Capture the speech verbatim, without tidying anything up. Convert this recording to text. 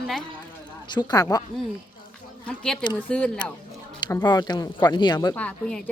ได้ ชุกขากบ่ อืมมันเก็บแต่มือซื่นแล้ว คำพ่อจังขวัญเหี่ยเบิด ป้าผู้ใหญ่